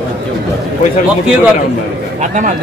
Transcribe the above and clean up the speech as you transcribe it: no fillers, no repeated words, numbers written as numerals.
म के गर्ने?